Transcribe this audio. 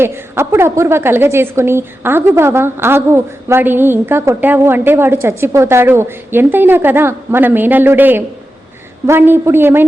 అప్పుడు అపూర్వ కలగజేసుకుని, ఆగు బావా ఆగు, వాడిని ఇంకా కొట్టావు అంటే వాడు చచ్చిపోతాడు, ఎంతైనా కదా మన మేనల్లుడే, వాణ్ణి ఇప్పుడు ఏమైనా